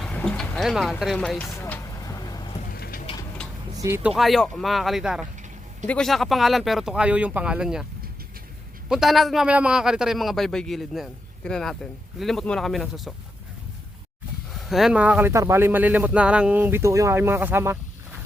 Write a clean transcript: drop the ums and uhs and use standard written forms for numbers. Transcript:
Ayan mga kalitar yung mais. Si Tukayo mga kalitar. Hindi ko siya kapangalan pero Tukayo yung pangalan niya. Puntahan natin mamaya mga kalitar yung mga baybay gilid na yan. Tingnan natin. Lilimot muna kami ng suso. Ayan mga kalitar, bali malilimot na ng bito yung aking mga kasama.